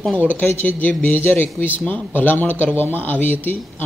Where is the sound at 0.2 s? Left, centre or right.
Left.